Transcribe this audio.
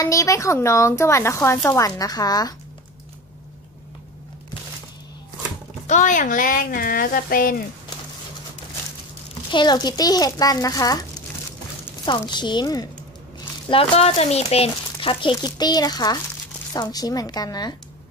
อันนี้เป็นของน้องจังหวัดนครสวรรค์นะคะ ก็อย่างแรกนะจะเป็น Hello Kitty Headband นะคะ2ชิ้น แล้วก็จะมีเป็น Cupcake Kitty นะคะ2ชิ้นเหมือนกันนะ